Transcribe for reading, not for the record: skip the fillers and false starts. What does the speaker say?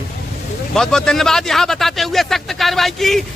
बहुत बहुत धन्यवाद। यहाँ बताते हुए सख्त कार्रवाई की।